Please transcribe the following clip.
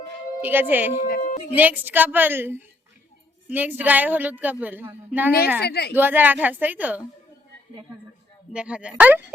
ঠিক আছে, নেক্সট কাপল, নেক্সট গায়ে হলুদ কাপল। না না না, 2028, তাই তো? দেখা যাক।